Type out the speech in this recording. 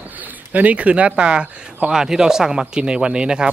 และนี่คือหน้าตาของอาหารที่เราสั่งมากินในวันนี้นะครับ